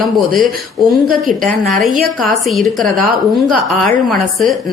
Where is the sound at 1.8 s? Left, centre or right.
Centre.